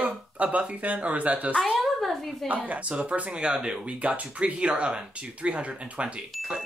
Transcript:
A Buffy fan, or is that just... I am a Buffy fan. Okay. So the first thing we got to do, we got to preheat our oven to 320.